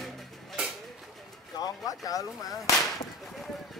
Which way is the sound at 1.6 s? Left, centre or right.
Left.